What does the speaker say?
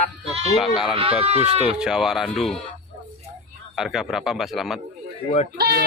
Bakalan bagus tuh Jawa Randu. Harga berapa Mbak Slamet? 22.